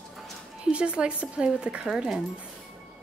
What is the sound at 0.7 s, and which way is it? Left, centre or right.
Speech, right.